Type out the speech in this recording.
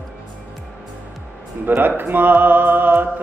Bırakma.